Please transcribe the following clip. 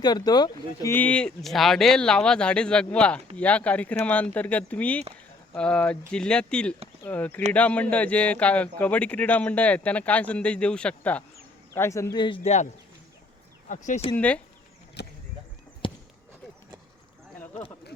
करतो की झाडे लावा झाडे जगवा या कार्यक्रमाअंतर्गत तुम्ही जिल्ह्यातील क्रीडा मंडळ जे कबड्डी क्रीडा मंडळ आहे त्यांना काय संदेश देऊ शकता, काय संदेश द्याल? अक्षय शिंदे.